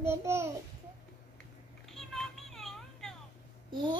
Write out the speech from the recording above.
Bebê. Que nome lindo!